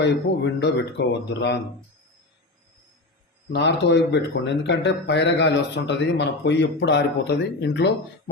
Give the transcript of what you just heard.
వైపు విండో పెట్టుకోవద్దు, wrong. North వైపు పెట్టుకోండి, ఎందుకంటే పైరగాలి వస్తుంటుంది, మన పొయ్యి ఎప్పుడు ఆరిపోతుంది ఇంట్లో.